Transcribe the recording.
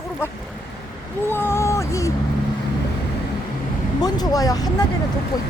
막 우와, 이 뭔 좋아요. 한낮에는 덥고.